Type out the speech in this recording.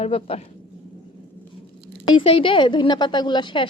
ব্যাপার। এই সাইডে ধনিয়া পাতাগুলো শেষ।